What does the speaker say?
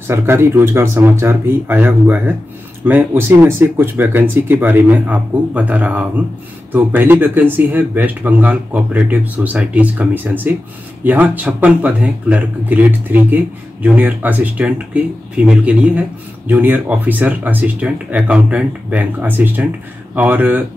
सरकारी रोजगार समाचार भी आया हुआ है, मैं उसी में से कुछ वैकेंसी के बारे में आपको बता रहा हूं। तो पहली वैकेंसी है West Bengal cooperative societies commission से। यहाँ 56 पद हैं क्लर्क ग्रेड 3 के, जूनियर असिस्टेंट के फीमेल के लिए है, junior officer assistant, accountant, bank assistant और